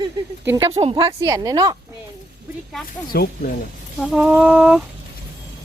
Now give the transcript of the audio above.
กินกับสมผักเสียนเนี่ยเนาะ แม่นบริกัด ซุกเลยนะ อ๋อ